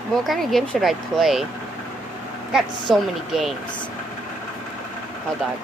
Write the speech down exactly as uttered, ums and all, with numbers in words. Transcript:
What kind of game should I play? I got so many games. Hold on.